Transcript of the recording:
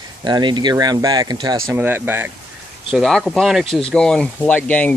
I need to get around back and tie some of that back. So the aquaponics is going like gang.